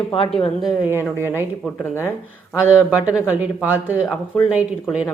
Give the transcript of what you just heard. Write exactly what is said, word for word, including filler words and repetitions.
பாட்டி வந்து என்னுடைய நைட்டி போட்டிருந்தேன். அதை பட்டனை கழட்டிட்டு பார்த்து, அப்போ ஃபுல் நைட்டி இருக்குல்லையே.